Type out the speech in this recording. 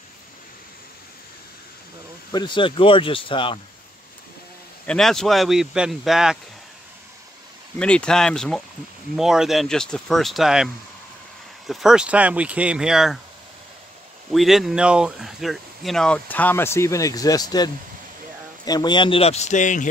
But it's a gorgeous town. And that's why we've been back many times more than just the first time. The first time we came here, we didn't know, there, Thomas even existed. And we ended up staying here.